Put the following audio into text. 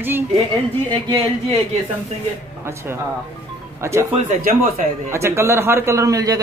जी। ये LG, एक ये LG, एक ये सैमसंग है। अच्छा। हाँ। अच्छा, full size, jumbo size है। अच्छा, कलर हर कलर मिल जाएगा।